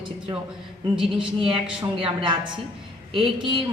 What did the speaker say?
বিচিত্র জিনিস নিয়ে একসঙ্গে আমরা আছি। একই।